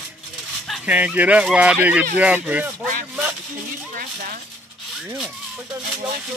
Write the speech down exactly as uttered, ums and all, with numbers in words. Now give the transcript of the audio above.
Can't get up while nigga jumping. Can you scratch that? Yeah.